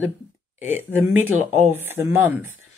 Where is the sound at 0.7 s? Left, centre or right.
Right.